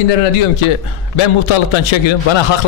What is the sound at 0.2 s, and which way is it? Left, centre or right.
A man's voice, left.